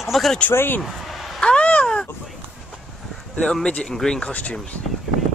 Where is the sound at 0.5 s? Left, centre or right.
Left.